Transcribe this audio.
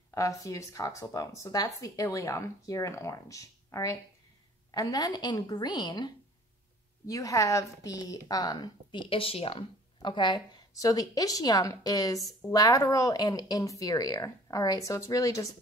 Fused coxal bone. So that's the ilium here in orange, all right? And then in green, you have the ischium, okay? So the ischium is lateral and inferior, all right? So it's really just